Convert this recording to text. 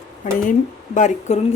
आणि हे बारीक करून.